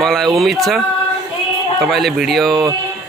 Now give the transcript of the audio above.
मलाई उम्मिद छ तपाईँले भिडियो।